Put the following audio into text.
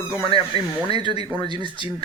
মানে আপনি মনে যদি কোনো জিনিস চিন্তা